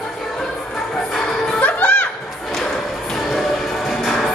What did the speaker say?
Zıpla!